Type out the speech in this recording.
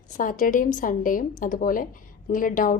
സാറ്റർഡേയും സൺഡേയും അതുപോലെ നിങ്ങൾ ഡൗട്ട്.